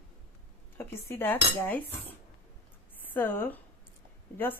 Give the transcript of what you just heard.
Hope you see that, guys. So you just